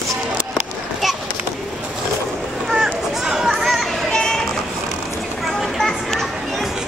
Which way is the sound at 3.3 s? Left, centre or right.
Centre.